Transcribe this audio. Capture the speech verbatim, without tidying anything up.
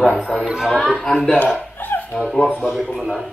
Sekali, kalaupun Anda uh, keluar sebagai pemenang.